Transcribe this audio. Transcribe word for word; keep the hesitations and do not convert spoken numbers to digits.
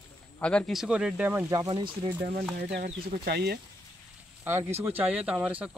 अगर किसी को red diamond, Japanese red diamond variety अगर किसी को चाहिए, अगर किसी को चाहिए तो हमारे साथ।